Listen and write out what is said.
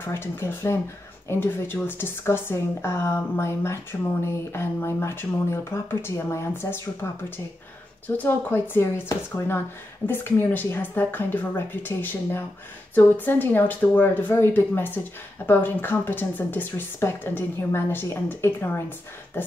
And Kilflynn, individuals discussing my matrimony and my matrimonial property and my ancestral property. So it's all quite serious what's going on. And this community has that kind of a reputation now. So it's sending out to the world a very big message about incompetence and disrespect and inhumanity and ignorance.